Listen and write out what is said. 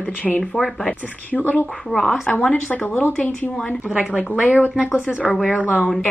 The chain for it, but it's this cute little cross. I wanted just like a little dainty one that I could like layer with necklaces or wear alone.